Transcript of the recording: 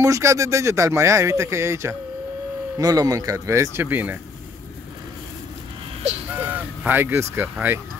Mușcat de deget, al mai ai, uite că e aici. Nu l-am mâncat, vezi ce bine. Hai, gâscă, hai.